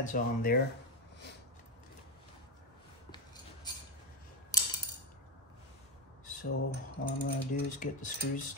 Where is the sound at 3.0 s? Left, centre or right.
Centre.